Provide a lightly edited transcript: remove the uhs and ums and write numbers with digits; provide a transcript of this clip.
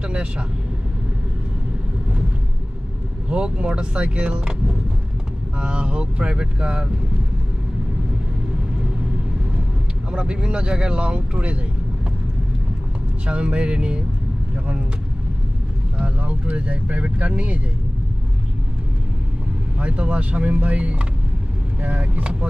একটা নেশা, হোক মোটরসাইকেল হোক প্রাইভেট কার। আমরা বিভিন্ন জায়গায় লং ট্যুরে যাই শামীম ভাইরে নিয়ে। যখন লং ট্যুরে যাই প্রাইভেট কার নিয়ে যাই। হয়তো বা শামীম ভাই কিছু।